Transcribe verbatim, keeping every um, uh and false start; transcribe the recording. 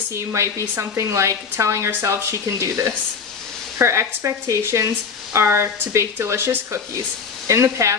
Might be something like telling herself she can do this. Her expectations are to bake delicious cookies. In the past,